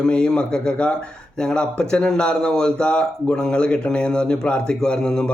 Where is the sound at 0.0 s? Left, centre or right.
Centre.